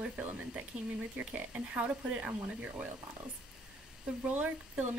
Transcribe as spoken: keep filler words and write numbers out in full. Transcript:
Filament that came in with your kit and how to put it on one of your oil bottles. The roller filament